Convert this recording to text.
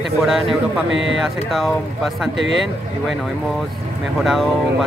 Temporada en Europa me ha sentado bastante bien y bueno, hemos mejorado.